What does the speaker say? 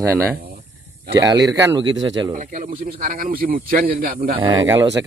Sana dialirkan begitu saja, Lur. Apalagi kalau musim sekarang kan musim hujan, jadi tidak Nah, kalau.